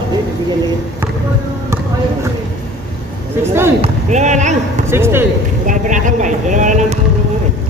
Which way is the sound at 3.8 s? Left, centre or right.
Right.